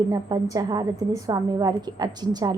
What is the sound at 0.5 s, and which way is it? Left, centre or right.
A woman's voice, centre.